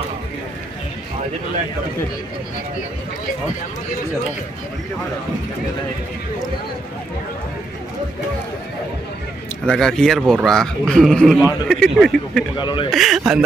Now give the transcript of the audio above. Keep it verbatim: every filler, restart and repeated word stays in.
அதாக்கா gear போடுறா. அந்த.